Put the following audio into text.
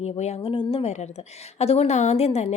പോയി, അങ്ങനെയൊന്നും വരരുത്. അതുകൊണ്ട് ആദ്യം തന്നെ.